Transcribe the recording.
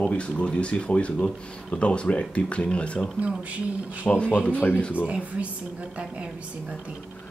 Weeks ago, did you see 4 weeks ago? The dog was very active cleaning herself. No, she 4 to 5 weeks ago. Every single time, every single thing.